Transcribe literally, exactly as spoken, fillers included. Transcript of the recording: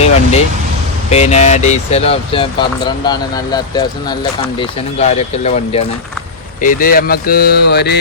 വണ്ടി. പിന്നെ diesel option പന്ത്രണ്ടാണ്. നല്ല അത്യാവശ്യം നല്ല കണ്ടീഷനും കാര്യമൊക്കെ ഉള്ള വണ്ടിയാണ്. ഇത് നമുക്ക് ഒരു.